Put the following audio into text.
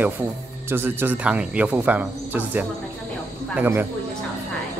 有附，就是汤有附饭吗？就是这样。我们本身没有附饭，那个没有。附一个小菜。